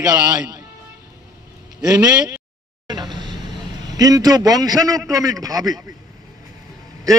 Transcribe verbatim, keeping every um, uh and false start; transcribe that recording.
আইন এনে কিন্তু বংশানুক্রমিকভাবে।